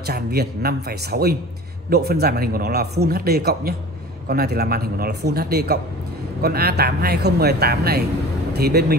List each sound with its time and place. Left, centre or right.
0.0 s speech: right